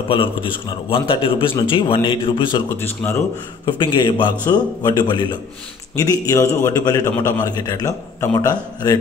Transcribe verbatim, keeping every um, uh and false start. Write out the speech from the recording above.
రూపాయల వరకు తీసుకున్నారు. One thirty rupees నుంచి one eighty rupees వరకు తీసుకున్నారు fifteen KG box వడ్డీపల్లిలో. ఇది ఈరోజు వడ్డీపల్లి టమోటా మార్కెట్ యార్డ్లో టమోటా రేట్.